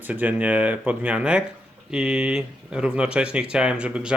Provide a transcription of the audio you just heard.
Codziennie podmianek i równocześnie chciałem, żeby grzał.